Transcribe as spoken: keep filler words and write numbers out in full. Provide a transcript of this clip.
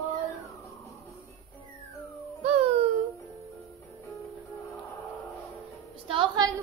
Bist du auch.